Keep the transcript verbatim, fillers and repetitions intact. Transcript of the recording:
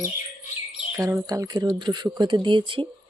কারণ কালকে রৌদ্র শুকোতে দিয়েছি।